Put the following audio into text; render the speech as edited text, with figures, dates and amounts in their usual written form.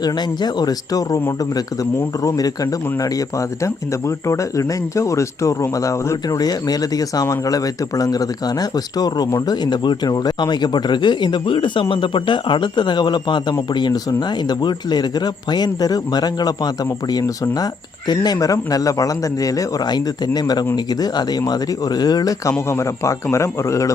இணைஞ்ச ஒரு store room ஒன்றும் இருக்குது. 3 ரூம் இருக்குன்னு முன்னாடியே பார்த்துட்டோம். இந்த வீட்டோட இணைஞ்ச ஒரு ஸ்டோர் ரூம், அதாவது வீட்டினுடைய மேலதிக சாமான்களை வைத்து புழங்குறதுக்கான ஒரு ஸ்டோர் ரூம் ஒன்று இந்த வீட்டினோட அமைக்கப்பட்டிருக்கு. இந்த வீடு சம்பந்தப்பட்ட அடுத்த தகவலை பார்த்தோம் அப்படின்னு சொன்னால், இந்த வீட்டில் இருக்கிற பயன் தரு மரங்களை பார்த்தோம் அப்படின்னு சொன்னால், தென்னை மரம் நல்ல வளர்ந்த நிலையில ஒரு 5 தென்னை மரம் நிற்குது. அதே மாதிரி ஒரு 7 கமுக மரம், பாக்கு மரம் ஒரு 7.